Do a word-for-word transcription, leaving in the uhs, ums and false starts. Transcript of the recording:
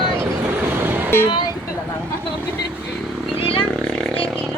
Pili lang, sixteen kilo.